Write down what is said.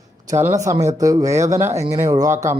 ചലന സമയത്ത് വേദന എങ്ങനെ ഒഴിവാക്കാം?